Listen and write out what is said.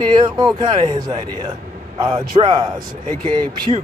Well, kind of his idea. Droz, aka Puke.